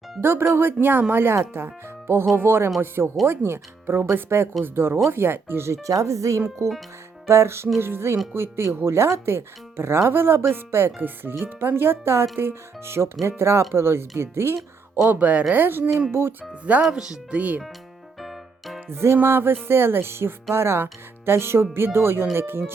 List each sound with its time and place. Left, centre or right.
0.2 s speech: right
15.0 s speech: right
16.2 s speech: right
16.8 s speech: centre
18.2 s music: centre
18.9 s speech: right